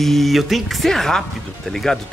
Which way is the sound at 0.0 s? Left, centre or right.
Centre.